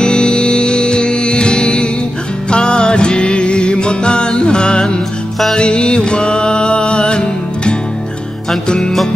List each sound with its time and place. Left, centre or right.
0.0 s music: left